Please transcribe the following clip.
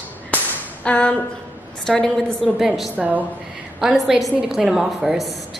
Starting with this little bench, so honestly, I just need to clean them off first.